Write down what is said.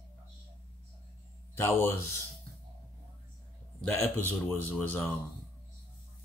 That episode was.